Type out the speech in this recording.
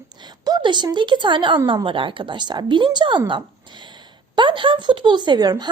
Burada şimdi iki tane anlam var arkadaşlar. Birinci anlam, ben hem futbolu seviyorum.